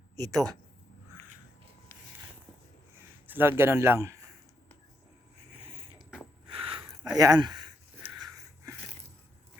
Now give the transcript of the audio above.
Ito. So, dapat ganun lang. Ayan.